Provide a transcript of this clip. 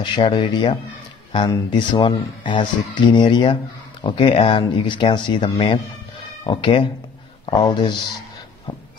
Shadow area, and this one has a clean area. Okay, and you can see the map. Okay, all this.